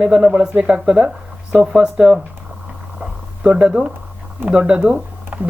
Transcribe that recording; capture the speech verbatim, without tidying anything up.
ಇದನ್ನು ಬಳಸಬೇಕಾಗ್ತದ. So first ದೊಡ್ಡದು, ದೊಡ್ಡದು.